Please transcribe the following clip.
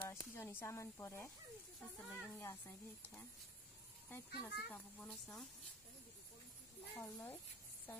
Sijoni chamani pore bwchwlwi wngya achai phaikha. Tai philo se tabuk bono chwng kholwi.